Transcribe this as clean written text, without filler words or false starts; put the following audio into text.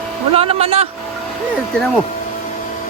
Wala naman ah. Eh, tinan mo.